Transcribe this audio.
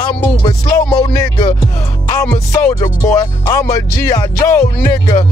I'm moving slow-mo, nigga. I'm a soldier boy. I'm a G.I. Joe nigga.